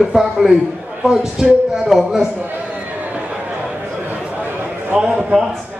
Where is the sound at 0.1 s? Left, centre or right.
Centre.